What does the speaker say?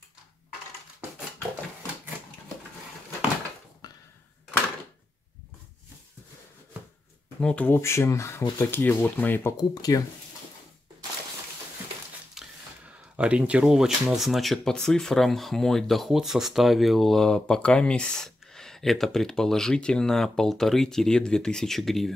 Ну вот, в общем, вот такие вот мои покупки. Ориентировочно, значит, по цифрам мой доход составил покаместь, это предположительно 1500-2000 гривен.